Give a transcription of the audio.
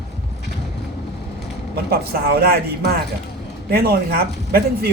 มันปรับ sound ได้ดีมากอะแน่นอนครับ Battlefield.